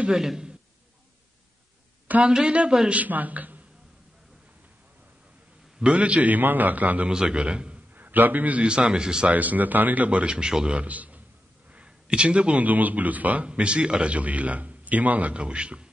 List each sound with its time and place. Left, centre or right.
0.1 s a man's voice: centre
2.2 s a man's voice: centre
2.9 s a man's voice: right
5.8 s a man's voice: right
7.1 s a man's voice: centre
7.9 s a man's voice: right
8.6 s a man's voice: centre
9.3 s a man's voice: right
10.3 s a man's voice: centre
10.8 s a man's voice: right
12.1 s a man's voice: centre
12.6 s a man's voice: right
13.5 s a man's voice: right